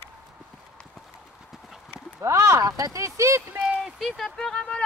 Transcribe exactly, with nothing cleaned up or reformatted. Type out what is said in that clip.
Bon, alors ça t'est six, mais six un peu ramollo.